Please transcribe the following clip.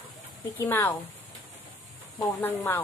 Mickey Mouse. Mau nang mau.